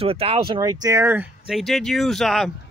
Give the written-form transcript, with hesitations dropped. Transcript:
To 1,000 right there. They did use